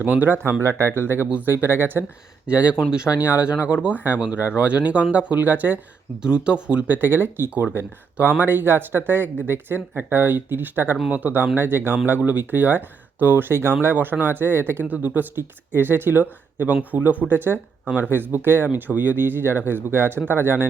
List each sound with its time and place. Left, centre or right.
0.0 s speech: right
0.6 s speech: right
1.3 s speech: right
2.5 s speech: centre
6.2 s speech: centre; by 20.7 s right